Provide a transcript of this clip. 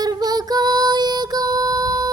സർവഗായക.